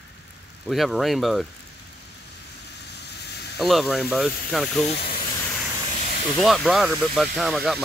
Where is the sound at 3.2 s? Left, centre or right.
Left.